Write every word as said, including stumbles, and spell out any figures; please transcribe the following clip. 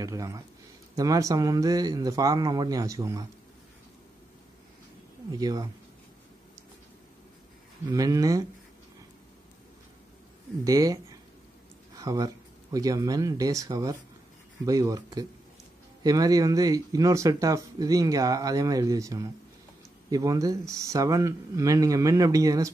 கேட்டிருக்காங்க. இந்த மாதிரி சம் வந்து இந்த ஃபார்முலா மட்டும் ஞாபகம் வச்சுக்கோங்க, ஓகேவா? மென்னு டே ஹவர், ஓகேவா? Men days hour by work. இதே மாதிரி வந்து இன்னொரு செட் ஆஃப் இது இங்கே அதே மாதிரி எழுதி வச்சுக்கணும். இப்போ வந்து செவன் மென், இங்கே மென் அப்படிங்கிறது என்ன?